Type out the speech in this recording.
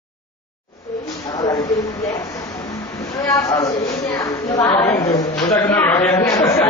我在跟他聊天。